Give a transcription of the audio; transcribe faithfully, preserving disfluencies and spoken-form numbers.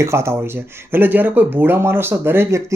દેખાતા હોય છે. એટલે જ્યારે કોઈ ભોળા માણસને દરેક વ્યક્તિ.